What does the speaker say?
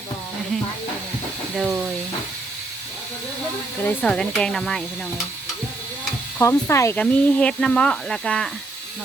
โดย ก็เลยสอยกันแกงหน่อไม้พี่น้องเลย ของใส่ก็มีเฮ็ดน้ำเมาะแล้วก็